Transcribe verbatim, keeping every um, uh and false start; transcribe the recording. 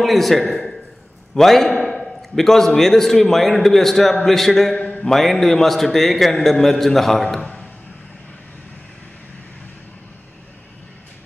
He said. Why? Because where is to be mind to be established, mind we must take and merge in the heart.